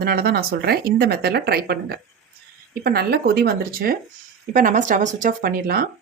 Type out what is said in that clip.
அதனால தான் நான் சொல்கிறேன், இந்த மெத்தடில் ட்ரை பண்ணுங்கள். இப்போ நல்லா கொதி வந்துருச்சு. இப்போ நம்ம ஸ்டவ்வை சுவிட்ச் ஆஃப் பண்ணிடலாம்.